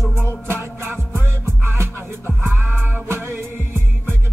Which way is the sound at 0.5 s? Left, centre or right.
Right.